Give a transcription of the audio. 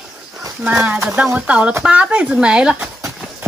妈的，让我倒了8辈子霉了。